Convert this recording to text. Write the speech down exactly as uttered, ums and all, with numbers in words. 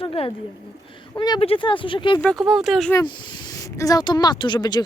Tragedia. No. U mnie będzie teraz już jakiegoś brakowało, to ja już wiem z automatu, że będzie.